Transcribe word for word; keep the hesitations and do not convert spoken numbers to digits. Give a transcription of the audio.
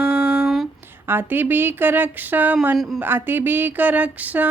అతిభీకరక్ష Mann అతిభీకరక్ష.